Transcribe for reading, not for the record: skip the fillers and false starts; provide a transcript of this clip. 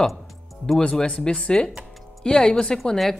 Ó, duas USB-C, e aí você conecta.